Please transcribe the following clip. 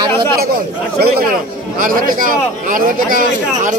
8,000 টাকা, 8,000 টাকা, 8,000 টাকা।